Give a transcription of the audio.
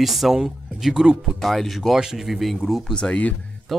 Eles são de grupo, tá? Eles gostam de viver em grupos aí. Então